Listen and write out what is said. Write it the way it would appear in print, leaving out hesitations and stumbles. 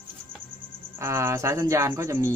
สายสัญญาณก็จะมี